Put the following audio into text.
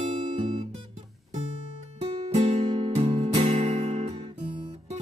(no speech)